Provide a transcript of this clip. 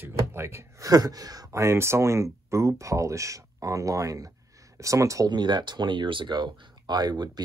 Like, I am selling boob polish online. If someone told me that 20 years ago, I would be